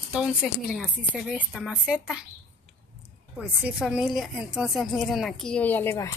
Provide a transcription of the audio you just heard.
Entonces miren, así se ve esta maceta. Pues sí, familia, entonces miren, aquí yo ya le bajé.